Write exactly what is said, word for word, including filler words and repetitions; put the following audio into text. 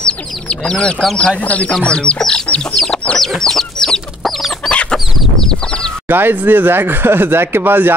इन्होंने कम खाई थी तभी कम बड़े। गाइस ये जैक जैक के पास जा।